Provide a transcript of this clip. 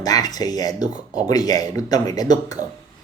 નાશ થઈ જાય, દુઃખ ઓગળી જાય. ઋતમ એટલે દુઃખ.